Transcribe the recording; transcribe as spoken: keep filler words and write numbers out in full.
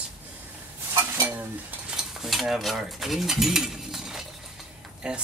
And we have our A D S.